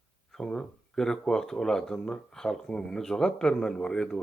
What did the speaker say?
Soňra gerek wagty ol adamlar halkyň öňünde jogap bermeli bor edip.